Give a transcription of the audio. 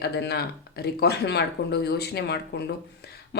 ಅದನ್ನು ರಿಕಾಲ್ ಮಾಡಿಕೊಂಡು, ಯೋಚನೆ ಮಾಡಿಕೊಂಡು.